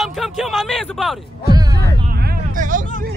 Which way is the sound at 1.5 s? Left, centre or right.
Centre.